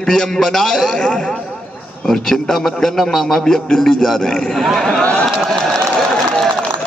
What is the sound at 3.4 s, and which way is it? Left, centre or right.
A man's voice, centre.